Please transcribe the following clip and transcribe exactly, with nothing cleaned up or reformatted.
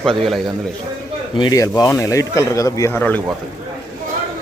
పదివేల ఐదు వందలు వేసారు. మీడియాలు బాగున్నాయి, లైట్ కలర్ కదా, బీహార్ వాళ్ళకి పోతాయి.